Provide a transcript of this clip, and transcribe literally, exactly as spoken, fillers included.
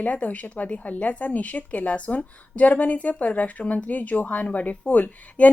दहशतवादी हल्ल्याचा निषेध केला असून जर्मनीचे परराष्ट्रमंत्री जोहान वाडेफुल यांनी.